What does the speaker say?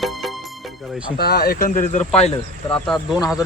करायची. आता एकंदरीत जर पाहिलं तर आता 2000.